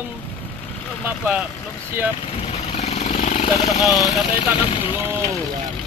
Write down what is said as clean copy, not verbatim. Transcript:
Belum apa, belum siap. Katanya tanggal 10.